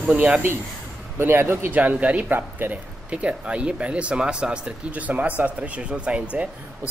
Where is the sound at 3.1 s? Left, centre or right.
Centre.